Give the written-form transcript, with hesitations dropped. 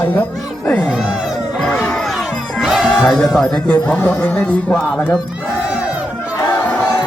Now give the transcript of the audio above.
ครับนี่ ใครจะต่อยในเกมของตัวเองได้ดีกว่าแล้วครับ